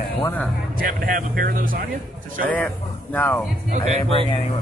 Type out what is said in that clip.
Why not? Do you happen to have a pair of those on you to show? No, I didn't bring any.